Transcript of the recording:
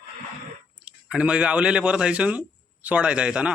आणि मग गावलेले परत हैसून सोडायचं येतं ना.